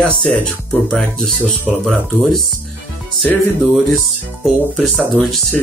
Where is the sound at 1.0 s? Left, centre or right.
Centre.